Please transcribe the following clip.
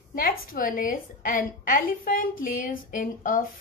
Next one is an elephant lives in a